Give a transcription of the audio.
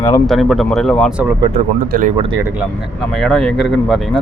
தனிப்பட்ட முறையில் வாட்ஸ்அப்பில் பெற்றுக்கொண்டு தெளிவுபடுத்தி எடுக்கலாமுங்க. நம்ம இடம் எங்கே இருக்குன்னு பார்த்தீங்கன்னா